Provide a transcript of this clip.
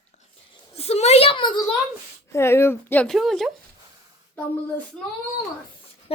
Isınmayı yapmadı lan. Yapıyorum hocam. Dumbbell ısınma olmaz.